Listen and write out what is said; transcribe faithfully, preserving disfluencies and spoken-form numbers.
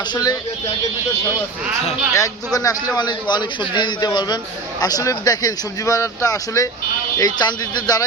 আসলে এক দোকানে আসলে অনেক অনেক সবজি নিতে পারবেন। আসলে দেখেন সবজি বাজারটা আসলে এই চান্দিতে যারা।